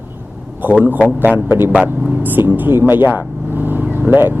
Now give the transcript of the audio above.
ผลของการปฏิบัติสิ่งที่ไม่ยาก และ